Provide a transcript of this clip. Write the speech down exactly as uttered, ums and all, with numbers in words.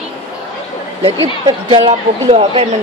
Lah iki budal apa ki lho H P.